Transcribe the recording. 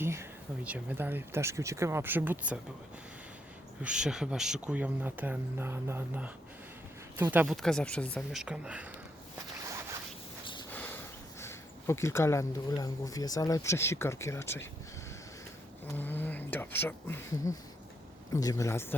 No idziemy dalej. Ptaszki uciekają, a przy budce były. Już się chyba szykują na ten, na. Tu ta budka zawsze jest zamieszkana. Po kilka lęgów jest, ale przez sikorki raczej. Dobrze. Idziemy.